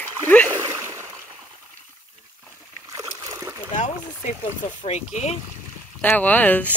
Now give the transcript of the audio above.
Well, that was a sequence of freaky. That was.